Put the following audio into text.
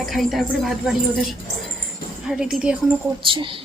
খাই, তারপরে ভাত বাড়ি ওদের। আর দিদি এখনো করছে।